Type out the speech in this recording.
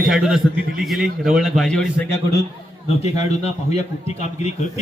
खेळाडूंना संधी दिली गेली रवळनाथ भाजीवाडी संघाकडून. नवखे खेळाडूंना पाहूया कोणती कामगिरी करतील.